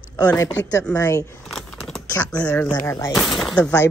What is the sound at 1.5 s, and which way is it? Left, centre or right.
A woman's voice, centre.